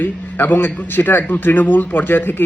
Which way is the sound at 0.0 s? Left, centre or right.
Left.